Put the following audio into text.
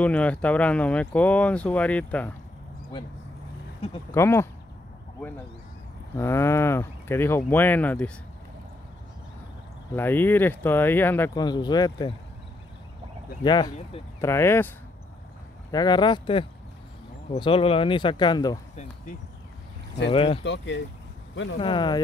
Junior está abrándome con su varita. Buenas. ¿Cómo? Buenas. Ah, que dijo buenas, dice. La Iris todavía anda con su suéter. Ya traes. ¿Ya agarraste? No. ¿O solo la venís sacando? Sentí. A ver. Un toque. Bueno, no.